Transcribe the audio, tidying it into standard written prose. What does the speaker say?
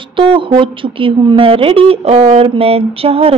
तो हो चुकी हूँ मैं रेडी और मैं जा।